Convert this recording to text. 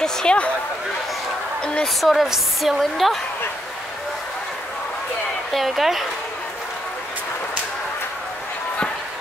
Here in this sort of cylinder. There we go.